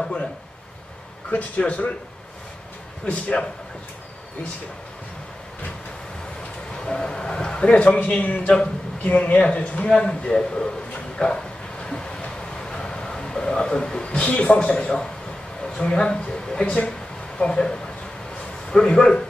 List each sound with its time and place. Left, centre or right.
1.3 s a man's voice: left
6.7 s a man's voice: centre
9.8 s a man's voice: centre
11.1 s a sound: centre
15.7 s a man's voice: left